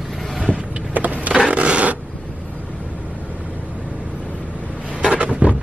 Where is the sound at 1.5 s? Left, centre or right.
Right.